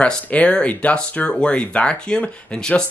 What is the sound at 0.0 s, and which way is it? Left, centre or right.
Speech, left.